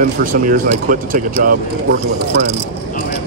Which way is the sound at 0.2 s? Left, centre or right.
Right.